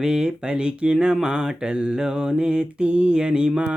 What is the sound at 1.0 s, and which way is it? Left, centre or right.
Mantra, right.